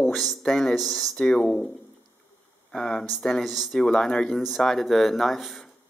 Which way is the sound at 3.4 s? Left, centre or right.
Centre.